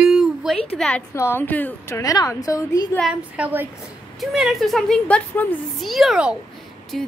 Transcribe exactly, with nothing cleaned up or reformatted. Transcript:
To wait that long to turn it on. So these lamps have like two minutes or something, but from zero to